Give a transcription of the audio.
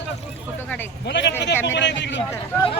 Photo काढे. बोला गणपती बाप्पा मोरया.